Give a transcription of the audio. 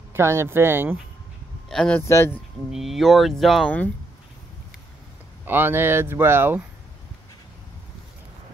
Kind of thing. And it says your zone on it as well.